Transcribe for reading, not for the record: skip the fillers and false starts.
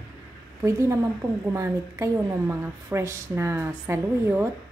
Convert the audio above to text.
Pwede naman pong gumamit kayo ng mga fresh na saluyot.